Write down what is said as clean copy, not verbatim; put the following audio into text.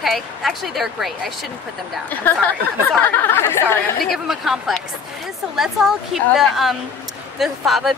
Okay, actually they're great. I shouldn't put them down. I'm sorry. I'm sorry. I'm sorry. I'm going to give them a complex. So let's all keep the fava.